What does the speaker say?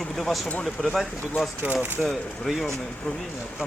Буде ваша воля, передайте, будь ласка, це в районне управління. Там.